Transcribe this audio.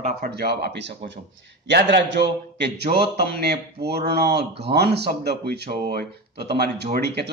ફટાફટ જવાબ આપી શકો છો. યાદ રાખજો કે જો તમને પૂર્ણ ઘન શબ્દ પૂછ્યો હોય તો તમારી જોડી કેટલા?